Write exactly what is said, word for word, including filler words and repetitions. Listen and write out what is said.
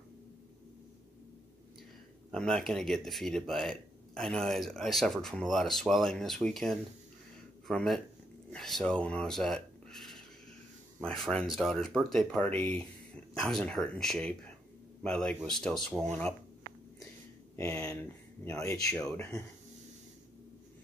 I'm not gonna get defeated by it. I know I, I suffered from a lot of swelling this weekend from it. So when I was at my friend's daughter's birthday party, I was in hurting shape. My leg was still swollen up, and, you know, it showed.